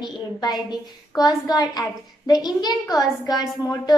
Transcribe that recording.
By the Coast Guard Act. The Indian Coast Guard's motto